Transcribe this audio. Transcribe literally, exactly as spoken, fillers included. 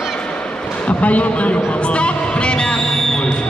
Обоюдно. Стоп, время.